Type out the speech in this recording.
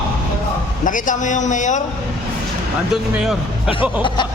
Nakita mo yung mayor? Andun yung mayor.